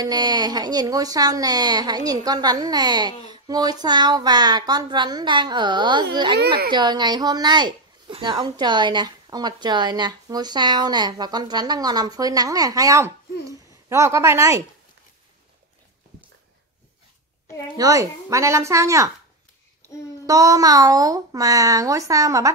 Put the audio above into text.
Nè, hãy nhìn ngôi sao nè, hãy nhìn con rắn nè. Ngôi sao và con rắn đang ở dưới ánh mặt trời ngày hôm nay. Là ông trời nè, ông mặt trời nè, ngôi sao nè và con rắn đang ngồi nằm phơi nắng nè, hay không? Rồi qua bài này. Rồi, bài này làm sao nhỉ? Tô màu mà ngôi sao mà bắt.